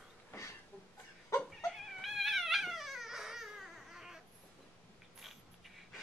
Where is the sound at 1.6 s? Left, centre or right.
Centre.